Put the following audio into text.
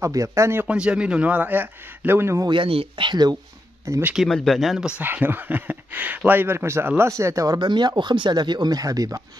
أبيض، أنيق جميل ورائع، لونه يعني حلو، يعني مش كيما البنان بصح حلو. الله يبارك ما شاء الله. سعره 405,000 يا أمي حبيبه.